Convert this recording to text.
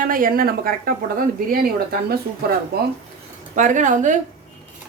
எண்ணெய் நம்ம கரெக்டாக போட்டால் தான் அந்த பிரியாணியோட தன்மை சூப்பராக இருக்கும். பாருங்கள், நான் வந்து